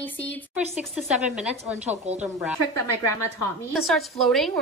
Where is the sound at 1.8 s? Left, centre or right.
Right.